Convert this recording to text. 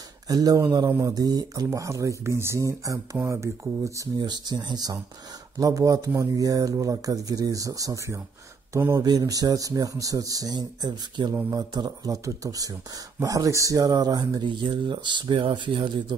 اللون رمادي، المحرك بنزين 1 point بقوة 68 حصان، la boîte manuelle و la carte grise صافية. طوموبيل مشات 195 ألف كيلومتر، la toute option. محرك السيارة راه مريقل، الصبيغة فيها les.